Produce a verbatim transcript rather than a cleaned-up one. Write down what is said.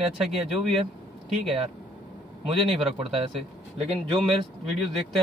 अच्छा किया, जो भी है ठीक है यार, मुझे नहीं फ़र्क पड़ता ऐसे। लेकिन जो मेरे वीडियोस देखते हैं।